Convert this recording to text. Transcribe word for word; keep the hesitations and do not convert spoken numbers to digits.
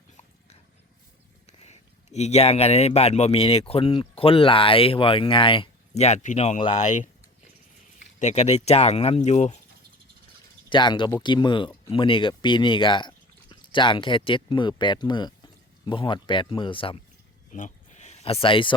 อีกอย่างกันในบ้านบ่มีนี่คนคนหลายว่าง่ายๆญาติพี่น้องหลาย แต่ก็ได้จ้างนำอยู่ จ้างก็บ่กี่มื้อมื้อนี้ก็ปีนี้ก็จ้างแค่เจ็ดมื้อแปดมื้อบ่ฮอดแปดมื้อซ้ำเนาะอาศัย